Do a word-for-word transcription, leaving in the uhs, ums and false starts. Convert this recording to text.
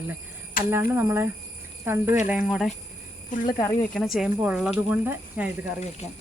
അല്ലാണ്ട് നമ്മളെ തണ്ടും ഇലയും കൂടെ ഫുള്ള് കറി വെക്കണ ചേമ്പ് ഉള്ളത് കൊണ്ട് ഞാൻ ഇത് കറി വെക്കാം.